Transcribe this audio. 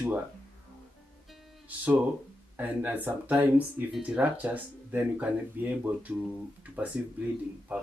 So, and sometimes if it ruptures, then you can be able to perceive bleeding.